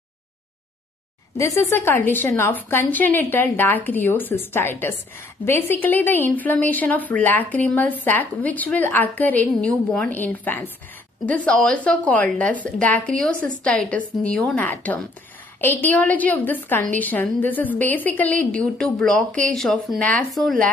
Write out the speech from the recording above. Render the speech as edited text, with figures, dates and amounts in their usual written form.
This is a condition of congenital dacryocystitis. Basically, the inflammation of lacrimal sac which will occur in newborn infants. This also called as dacryocystitis neonatorum. Etiology of this condition, this is basically due to blockage of nasolacrimal.